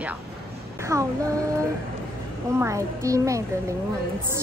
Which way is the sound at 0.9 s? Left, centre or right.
Centre.